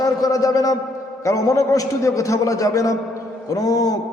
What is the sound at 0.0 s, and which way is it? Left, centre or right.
A man's voice, left.